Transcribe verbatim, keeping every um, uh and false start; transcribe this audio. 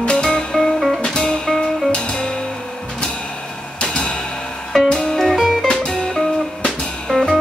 (no speech)